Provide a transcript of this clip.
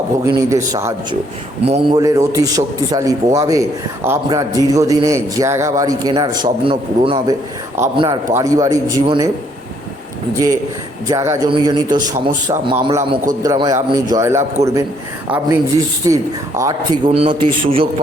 ভগিনীদের সাহায্য। মঙ্গলের অতি শক্তিশালী প্রভাবে আপনার দীর্ঘদিনে জায়গা বাড়ি কেনার স্বপ্ন পূরণ হবে। আপনার পারিবারিক জীবনে যে জায়গা জমিজনিত সমস্যা, মামলা মোকদ্দমায় আপনি জয়লাভ করবেন। আপনি দৃষ্টির আর্থিক উন্নতির সুযোগ।